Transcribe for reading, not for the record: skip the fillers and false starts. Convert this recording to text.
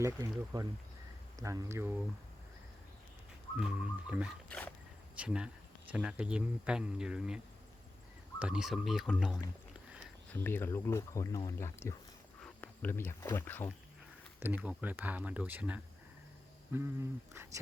เล็กเองทุกคน หลังอยู่ เห็นไหม ชนะ ชนะก็ยิ้มแป้นอยู่ตรงเนี้ย ตอนนี้ซอมบี้เขานอน ซอมบี้กับลูกๆเขานอนหลับอยู่ ผมเลยไม่อยากกวนเขา ตอนนี้ผมก็เลยพามาดูชนะ